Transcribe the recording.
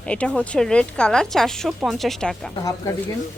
এটা হচ্ছে red colour, 450 টাকা। Half cardigan.